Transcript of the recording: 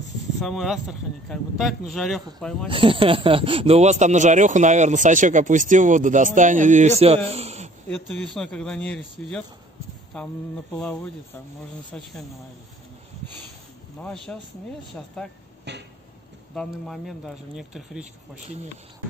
В самой Астрахани, как бы так, на жареху поймать. Да у вас там на жареху, наверное, сачок опустил воду, достань, и все. Это весной, когда нерест идет, там на половодье, там можно сачками ловить. Ну а сейчас нет, сейчас так. В данный момент даже в некоторых речках вообще нет.